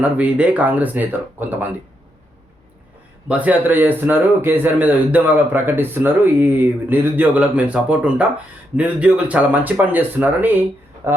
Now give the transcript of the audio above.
ఇదే కాంగ్రెస్ నేతలు కొంతమంది బస్సు యాత్ర చేస్తున్నారు, కేసీఆర్ మీద యుద్ధం ప్రకటిస్తున్నారు. ఈ నిరుద్యోగులకు మేము సపోర్ట్ ఉంటాం, నిరుద్యోగులు చాలా మంచి పని చేస్తున్నారని.